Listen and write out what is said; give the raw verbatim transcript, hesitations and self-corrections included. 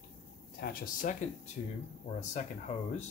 Attach a second tube or a second hose.